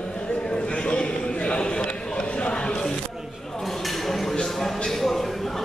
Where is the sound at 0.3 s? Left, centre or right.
Left.